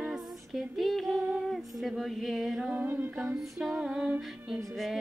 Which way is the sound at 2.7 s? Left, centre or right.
Right.